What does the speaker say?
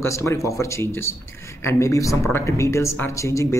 customer if offer changes, and maybe if some product details are changing.